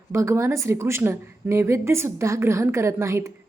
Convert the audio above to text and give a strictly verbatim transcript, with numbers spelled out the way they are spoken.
भगवान श्रीकृष्ण नैवेद्यसुद्धा ग्रहण करत नाहीत.